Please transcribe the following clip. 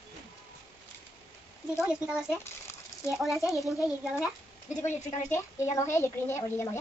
देखो ये three colours है, ये ऑरेंज है, ये ग्रीन है, ये येलो है। ये देखो ये थ्री कलर्स है, ये येलो है, ये ग्रीन है और ये येलो है।